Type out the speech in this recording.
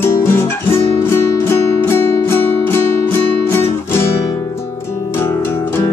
(no speech)